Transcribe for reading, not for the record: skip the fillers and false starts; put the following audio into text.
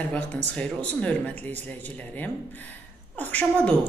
Hər vaxtınız xeyir olsun, hörmətli izləyicilərim. Axşama doğru.